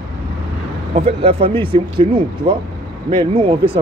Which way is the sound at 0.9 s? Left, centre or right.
Right.